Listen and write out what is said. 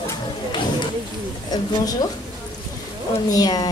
Bonjour, on est à